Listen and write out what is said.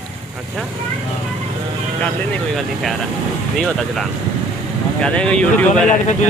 अच्छा, कर लेने, कोई गल नहीं, खैर है, नहीं होता चलान। कह देंगे यूट्यूबर है।